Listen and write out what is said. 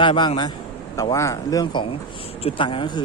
ได้บ้างนะ แต่ว่าเรื่องของจุดต่างกันก็คือ